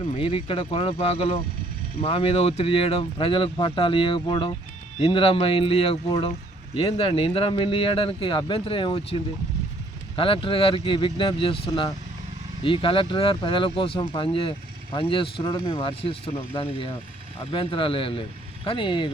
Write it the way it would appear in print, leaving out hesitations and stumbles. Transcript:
మీరు ఇక్కడ కొలనుపాకలో మా మీద ఒత్తిడి చేయడం, ప్రజలకు పట్టాలు ఇవ్వకపోవడం, ఇందిరమ్మ ఇల్లు ఇవ్వకపోవడం ఏందండి? ఇందిరమ్మ ఇల్లు ఇవ్వడానికి అభ్యంతరం ఏమొచ్చింది? కలెక్టర్ గారికి విజ్ఞప్తి చేస్తున్నా, ఈ కలెక్టర్ గారు ప్రజల కోసం పనిచేస్తున్నాడు, మేము హర్షిస్తున్నాం, దానికి అభ్యంతరాలు ఏం లేవు. కానీ